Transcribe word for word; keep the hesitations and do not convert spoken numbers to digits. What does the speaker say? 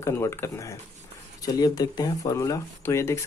Convert करना है। चलिए अब देखते हैं फॉर्मूला। तो ये देख।